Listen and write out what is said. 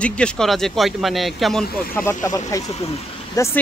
জিজ্ঞেস করা যে কয় মানে কেমন খাবার টাবার খাইছো তুমি।